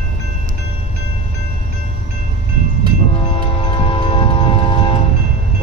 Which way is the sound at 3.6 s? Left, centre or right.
Left.